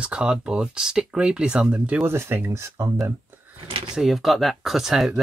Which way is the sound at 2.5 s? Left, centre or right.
Right.